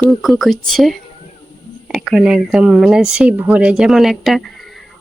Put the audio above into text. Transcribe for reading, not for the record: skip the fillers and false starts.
কু কু করছে এখন একদম, মানে সেই ভোরে যেমন একটা।